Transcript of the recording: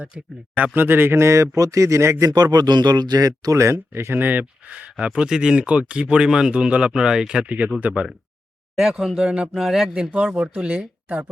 ঠিক নেই। আপনাদের এখানে প্রতিদিন একদিন পর পর ধুন্দল যে তুলেন, এখানে প্রতিদিন কি পরিমাণ ধুন্দল আপনারা এই ক্ষেত থেকে তুলতে পারেন? এখন ধরেন আপনার একদিন পর পর তুলি, তারপর।